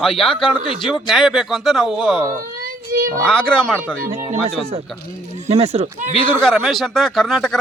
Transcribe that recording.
ಯಾವ ಕಾರಣಕ್ಕೂ ಈ ಜೀವಕ್ಕೆ ನ್ಯಾಯ ಬೇಕು ಅಂತ ನಾವು ಆಗ್ರಹ ಮಾಡ್ತಾ ಇದೀವಿ ಮಾಧ್ಯಮದ ಮೂಲಕ. ನಿಮ್ಮ ಹೆಸರು? ಬೀದುರ್ಗ ರಮೇಶ್ ಅಂತ, ಕರ್ನಾಟಕ.